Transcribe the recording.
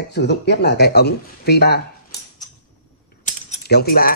Sử dụng tiếp là cái ống phi 3. Cái ống phi 3.